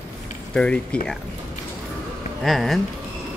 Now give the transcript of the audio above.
30 p.m. And